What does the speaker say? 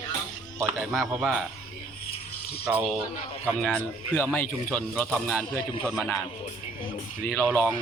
พอใจมากเพราะว่า เราทำงานเพื่อไม่ชุมชน เราทำงานเพื่อชุมชนมานาน ทีนี้เราลอง